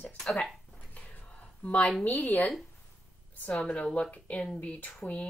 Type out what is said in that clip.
6. Okay. My median, so I'm going to look in between.